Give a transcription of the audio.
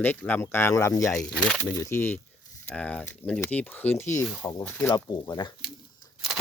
เล็กลำกลางลำใหญ่อย่างเงี้ยมันอยู่ที่พื้นที่ของที่เราปลูกนะ